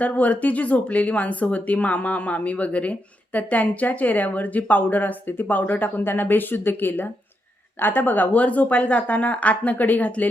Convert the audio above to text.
तर वरती जी झोपलेली माणसं होती, मामा मामी वगैरे, तर त्यांच्या चेहऱ्यावर जी पावडर असते ती पावडर टाकून त्यांना बेशुद्ध केलं. आता बघा, वर झोपायला जाताना आतनं कडी घातलेली.